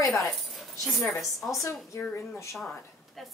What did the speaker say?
Worry about it. She's nervous. Also, you're in the shot. That's